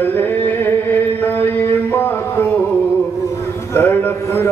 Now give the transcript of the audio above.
लेना ये माँ को तड़प।